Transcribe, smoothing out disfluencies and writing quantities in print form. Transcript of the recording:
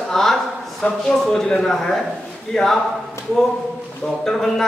आज सबको सोच लेना है कि आपको डॉक्टर बनना।